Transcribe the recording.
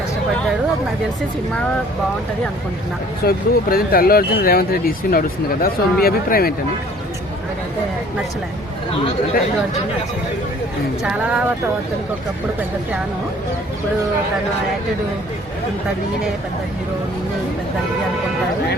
కష్టపడ్డాడు. అది నాకు తెలిసి సినిమా బాగుంటుంది అనుకుంటున్నా. సో ఇప్పుడు ప్రజెంట్ అల్లు అర్జున్ రేవంత్ రెడ్డి ఇష్యూ నడుస్తుంది కదా, సో మీ అభిప్రాయం ఏంటండి? నాకైతే నచ్చలే. అంటే అల్లు అర్జున్ నచ్చలేదు. చాలా అతనికి ఒకప్పుడు పెద్ద ఫ్యాను. ఇప్పుడు తను యాటిట్యూడ్ ఇంత నేనే పెద్ద హీరో, నేనే పెద్ద ఇది అనుకుంటాడు.